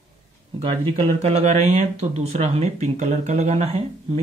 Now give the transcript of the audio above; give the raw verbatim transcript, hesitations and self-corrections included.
गाजरी colour का लगा रहे हैं तो दूसरा हमें पिंक कलर का लगाना है।